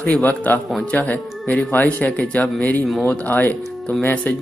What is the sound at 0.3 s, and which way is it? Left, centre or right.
A man's voice, left.